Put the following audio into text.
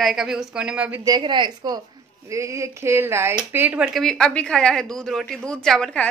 कभी उस कोने में अभी देख रहा है इसको, ये खेल रहा है, पेट भर के भी अभी खाया है दूध रोटी, दूध चावल खाया।